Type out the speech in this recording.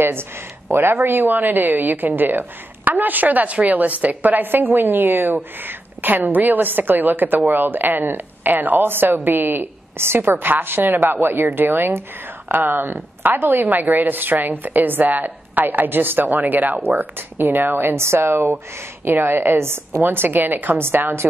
Kids, whatever you want to do, you can do. I'm not sure that's realistic, but I think when you can realistically look at the world and also be super passionate about what you're doing, I believe my greatest strength is that I just don't want to get outworked, you know? And so, as once again, it comes down to